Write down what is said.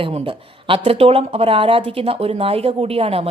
ആഗ്രഹമുണ്ട്. അത്രത്തോളം അവർ ആരാധിക്കുന്ന ഒരു നായിക കൂടിയാണ്.